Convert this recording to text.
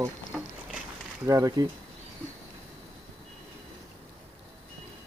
Pegar aqui.